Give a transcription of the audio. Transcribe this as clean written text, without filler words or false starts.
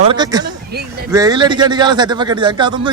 അവർക്കൊക്കെ വെയിലടിക്കാണ്ടിരിക്കാനുള്ള സെറ്റപ്പ് ഒക്കെ ഉണ്ട്. ഞങ്ങൾക്ക് അതൊന്നും.